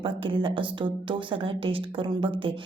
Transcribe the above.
केलेला असतो तो सगळा टेस्ट करून बघते.